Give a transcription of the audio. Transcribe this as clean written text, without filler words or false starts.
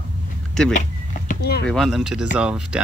Did we? No. We want them to dissolve down.